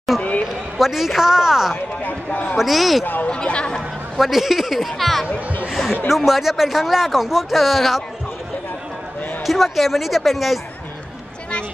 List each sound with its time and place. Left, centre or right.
0.7 s a woman's voice: centre
2.0 s speech: left
2.5 s speech: centre
3.3 s speech: centre
4.2 s speech: centre
9.5 s speech: centre